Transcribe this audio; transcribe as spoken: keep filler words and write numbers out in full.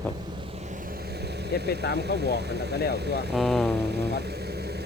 ครับ เฮ็ดไปตามเขาบอกหันแล้วก็แล้วตัว อ๋อ วัด